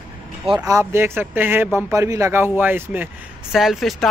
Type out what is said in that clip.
और आप देख सकते हैं बम्पर भी लगा हुआ है इसमें। Self start.